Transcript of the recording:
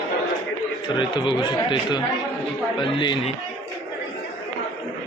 तर इथं बघू शकतो, इथं लेणी.